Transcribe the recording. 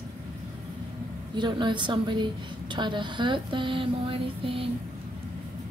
You don't know if somebody tried to hurt them or anything.